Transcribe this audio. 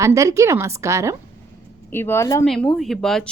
అందరికీ నమస్కారం. ఇవాళ మేము హిబా.